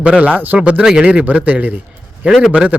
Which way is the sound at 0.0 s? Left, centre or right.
Centre.